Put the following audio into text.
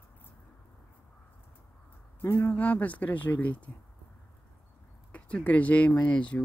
Nu, labas, gražulytė. Kaip tu gražiai į mane žiūri.